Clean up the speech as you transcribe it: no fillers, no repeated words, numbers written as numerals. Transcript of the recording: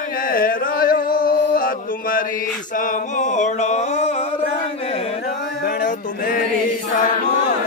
रयो तुम्हारी सामोड़ो रंग रयो तुम्हारी सामोड़ो।